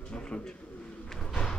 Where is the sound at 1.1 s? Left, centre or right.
Centre.